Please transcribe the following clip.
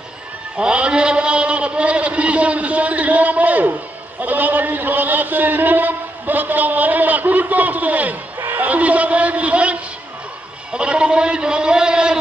En wie hebben we nou nog 2 377 Leon Bo. En dan nog eentje van FC Milan. Dat kan alleen maar goed kosten zijn. En die staat eventjes langs. En dan komt er eentje van de.